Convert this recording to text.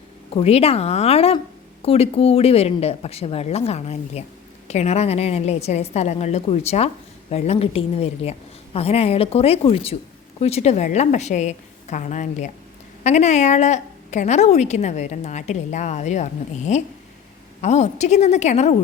കുഴിയുടെ ആഴം കൂടി കൂടി വരുന്നുണ്ട്, പക്ഷെ വെള്ളം കാണാനില്ല. കിണർ അങ്ങനെയാണല്ലേ, ചില സ്ഥലങ്ങളിൽ കുഴിച്ചാൽ വെള്ളം കിട്ടിയെന്ന് വരില്ല. അങ്ങനെ അയാൾ കുറേ കുഴിച്ചു, കുഴിച്ചിട്ട് വെള്ളം പക്ഷേ കാണാനില്ല. അങ്ങനെ അയാൾ കിണർ കുഴിക്കുന്ന വിവരം നാട്ടിലെല്ലാവരും അറിഞ്ഞു. അവൻ ഒറ്റയ്ക്ക് നിന്ന് കിണർ.